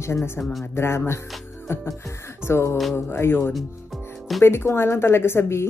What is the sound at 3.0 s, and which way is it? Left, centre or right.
Speech, left.